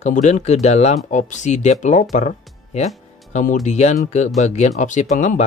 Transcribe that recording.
Kemudian ke dalam opsi developer ya. Kemudian ke bagian opsi pengembang.